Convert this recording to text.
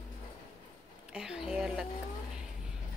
Echt heerlijk.